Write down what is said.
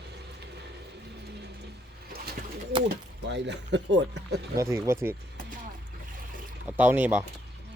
อุ้ยไปแล้วโทษ บ่ถือบ่ถือ เอาเตานี่บ่